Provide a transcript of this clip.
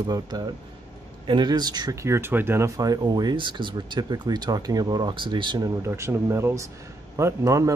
About that. And it is trickier to identify OAs because we're typically talking about oxidation and reduction of metals, but non-metal.